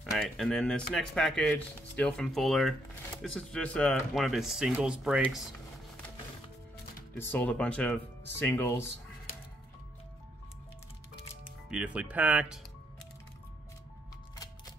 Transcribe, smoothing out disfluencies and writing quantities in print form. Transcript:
All right, and then this next package, still from Fuller. This is just one of his singles breaks. Just sold a bunch of singles. Beautifully packed.